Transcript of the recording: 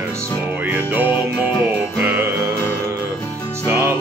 Svoje domove.